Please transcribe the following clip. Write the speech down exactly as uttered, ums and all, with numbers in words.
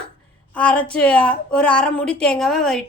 அரைச்சி ஒரு அரை மூடி தேங்காவை.